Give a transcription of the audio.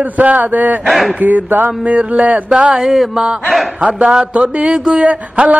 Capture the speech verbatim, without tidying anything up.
Saade ninkii damiir le daahima haddaa todhiiguye.